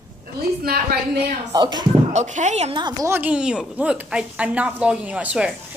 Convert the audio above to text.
At least not right now. Okay, I'm not vlogging you. Look, I'm not vlogging you, I swear.